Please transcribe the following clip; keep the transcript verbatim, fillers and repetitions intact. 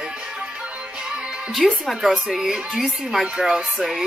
Do you see my girl Soyou? Do you see my girl Soyou?